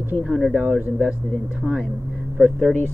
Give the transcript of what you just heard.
$1,800 invested in time for 30